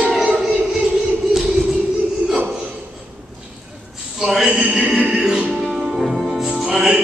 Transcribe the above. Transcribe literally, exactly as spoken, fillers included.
Fire, fire.